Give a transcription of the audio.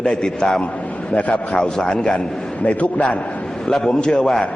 ได้ติดตามนะครับข่าวสารกันในทุกด้าน และผมเชื่อว่า